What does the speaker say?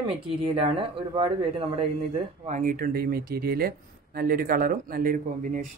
മെറ്റീരിയലാണ്. ഒരുപാട് പേര് നമ്മുടെ കയ്യിൽ നിന്ന് ഇത് വാങ്ങിയിട്ടുണ്ട്. ഈ മെറ്റീരിയൽ നല്ലൊരു കളറും നല്ലൊരു കോമ്പിനേഷൻ.